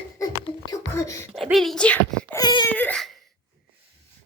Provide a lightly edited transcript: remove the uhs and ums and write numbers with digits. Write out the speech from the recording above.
Yok, ebeleyeceğim.